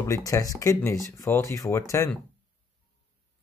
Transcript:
Test kidneys 4410.